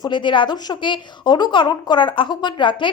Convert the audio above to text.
ফুলেদের আদর্শকে অনুকরণ করার আহ্বান রাখলেন।